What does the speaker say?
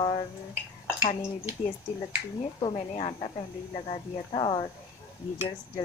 और खाने में भी टेस्टी लगती है। तो मैंने आटा पहले ही लगा दिया था और गीजर।